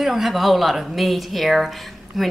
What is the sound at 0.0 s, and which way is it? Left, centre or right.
Speech, centre.